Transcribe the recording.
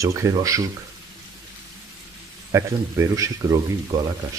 চোখের অসুখ। একজন বেরসিক রোগী গলা।